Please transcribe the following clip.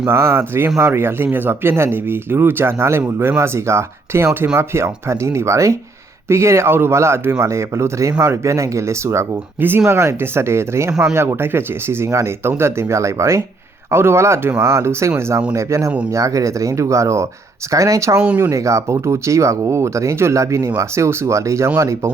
မှာသတင်းမှားတွေကလျင်မြန်စွာပြန့်နှံ့နေပြီးလူထုကြားနားလည်မှုလွဲမှားစေကာထင်ယောင်ထင်မှားဖြစ်အောင်ဖန်တီးနေပါတယ်။ပြီးခဲ့တဲ့အောက်တိုဘာလအတွင်းမှာလည်းဘလို့သတင်းမှားတွေပြန့်နှံ့ခဲ့လဲဆိုတာကိုမဇ္ဈိမကနေတင်ဆက်တဲ့သတင်းအမှားများကိုတိုက်ဖျက်ခြင်းအစီအစဉ်ကနေသုံးသပ်တင်ပြလိုက်ပါတယ်။အောက်တိုဘာလအတွင်းမှာလူစိတ်ဝင်စားမှုနဲ့ပြန့်နှံ့မှုများခဲ့တဲ့သတင်းတုကတော့စကိုင်းတိုင်းချောင်းဦးမြို့နယ်ကဘုံတိုကျေးရွာကိုသီတင်းကျွတ်လပြည့်နေ့မှာစစ်အုပ်စုကလေကြောင်းကနေဘုံ